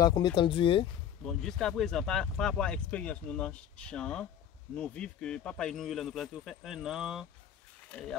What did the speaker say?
La, konbyen tan l dire? Bon, jiska prezan, pa rapò a eksperyans nou nan chan an, nou viv ke papay nou yo lè nou plante yo fè 1 an.